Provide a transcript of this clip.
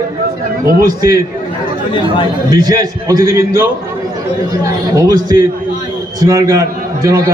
উপস্থিত বিশেষ অতিথিবৃন্দ, উপস্থিত চুনারুঘাট জনতা।